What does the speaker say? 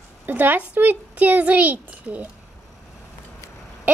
Здравствуйте, зрители!